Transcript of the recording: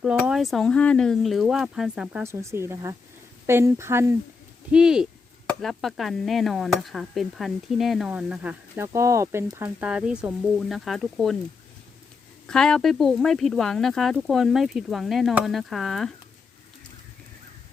600 251 หรือว่าพัน3904นะคะ เป็นพันธุ์ที่ รับประกันแน่นอนนะคะ เป็นพันธุ์ที่แน่นอนนะคะ แล้วก็เป็นพันธุ์ตาที่สมบูรณ์นะคะ ทุกคน ใครเอาไปปลูกไม่ผิดหวังนะคะ ทุกคนไม่ผิดหวังแน่นอนนะคะ